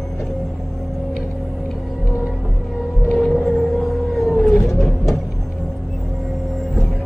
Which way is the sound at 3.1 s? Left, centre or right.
Centre.